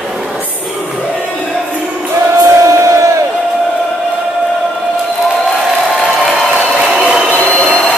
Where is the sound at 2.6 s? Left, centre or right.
Right.